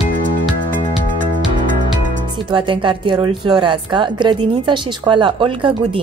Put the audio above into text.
Situate în cartierul Floreasca, grădinița și școala Olga Gudin.